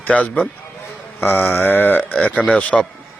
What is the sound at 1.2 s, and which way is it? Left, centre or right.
A man's voice, left.